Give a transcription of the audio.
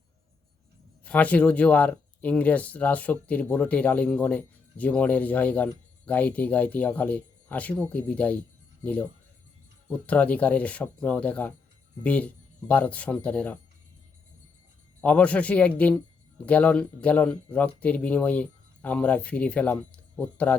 ফাঁসি রুজু আর ইংরেজ রাজশক্তির বুলেটের আলিঙ্গনে জীবনের জয়গান গাইতে গাইতে অকালে হাসি মুখে বিদায় নিল উত্তরাধিকারের স্বপ্ন দেখা বীর ভারত সন্তানেরা। অবশেষে একদিন গ্যালন গ্যালন রক্তের বিনিময়ে আমরা ফিরে পেলাম।